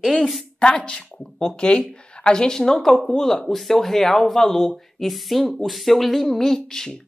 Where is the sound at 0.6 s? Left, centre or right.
Centre.